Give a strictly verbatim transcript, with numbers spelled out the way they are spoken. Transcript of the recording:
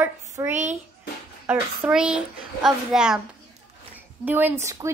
Three or three of them doing squid.